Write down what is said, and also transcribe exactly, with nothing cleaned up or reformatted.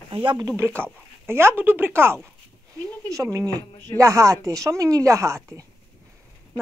А я буду брикав. А я буду брикав. Він, ну, він Що мені лягати? Що мені лягати?